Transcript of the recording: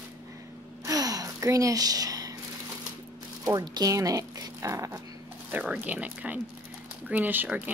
Greenish organic, they're organic kind. Greenish organic.